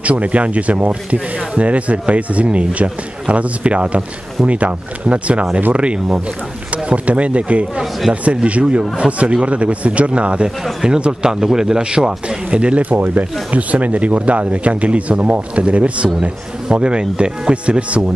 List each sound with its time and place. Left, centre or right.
0.0 s a man's voice: right
10.8 s speech: right
11.2 s a man's voice: centre
12.4 s speech: right
12.9 s speech: right
16.2 s a man's voice: right